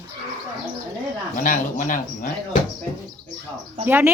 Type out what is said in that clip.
มานั่งลูก มานั่ง มา เดี๋ยวนี้